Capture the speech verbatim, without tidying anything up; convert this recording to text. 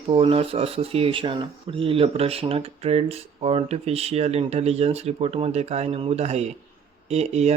Owners Association. पुढील प्रश्न, trends artificial intelligence रिपोर्टमध्ये काय नमूद आहे? ए. ए.